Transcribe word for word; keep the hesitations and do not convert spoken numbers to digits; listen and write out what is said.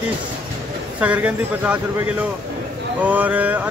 शकरकंदी पचास रुपये किलो और।